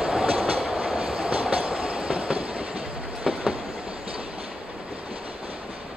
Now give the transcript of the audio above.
(no speech)